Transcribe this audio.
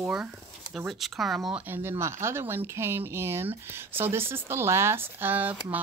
The rich caramel, and then my other one came in. So this is the last of my